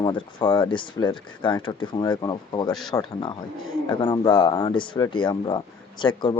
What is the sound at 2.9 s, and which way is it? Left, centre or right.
Speech, centre.